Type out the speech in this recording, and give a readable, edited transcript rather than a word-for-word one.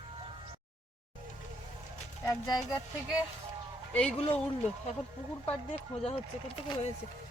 এক জায়গার থেকে এইগুলো উঠলো, এখন পুকুর পাড় দিয়ে খোঁজা হচ্ছে, এখান থেকে হয়েছে।